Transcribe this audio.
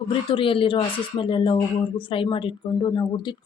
ಕೊಬ್ಬರಿ ತುರಿಯಲ್ಲಿರೋ ಹಸಿ ಸ್ಮೆಲ್ಲೆಲ್ಲ ಹೋಗೋವರೆಗೂ ಫ್ರೈ ಮಾಡಿಟ್ಕೊಂಡು ನಾವು ಹುರಿದಿಟ್ಕೊಂಡು.